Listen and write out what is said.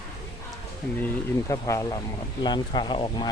อันนี้อินทผลัมครับร้านค้าออกมา